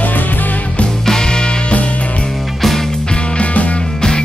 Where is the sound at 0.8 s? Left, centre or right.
Left.